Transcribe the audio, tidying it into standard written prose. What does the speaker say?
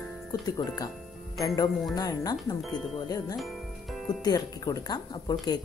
കുത്തി കൊടുക്കാം. രണ്ടോ മൂന്നോ എണ്ണം നമുക്കിതുപോലെ ഒന്ന് കുത്തി ഇറക്കി കൊടുക്കാം. അപ്പോൾ കേക്ക്.